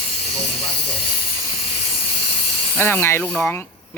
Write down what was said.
ลงอยู่บ้านพี่โด่ง แล้วทำไงลูกน้อง